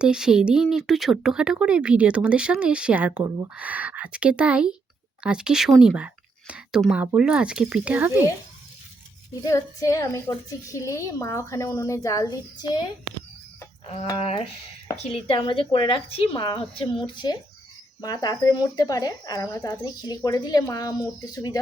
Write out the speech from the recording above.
তো সেই দিন একটু ছোট্টখাটো করে ভিডিও তোমাদের সঙ্গে শেয়ার করব। আজকে তাই, আজকে শনিবার, তো মা বললো আজকে পিঠে হবে। পিঠে হচ্ছে, আমি করছি খিলি, মা ওখানে উনুনে জাল দিচ্ছে, আর খিলিটা আমরা যে করে রাখছি মা হচ্ছে মুড়ছে। মা তাড়াতাড়ি মুড়তে পারে, আর আমরা তাড়াতাড়ি খিলি করে দিলে মা মুড়তে সুবিধা।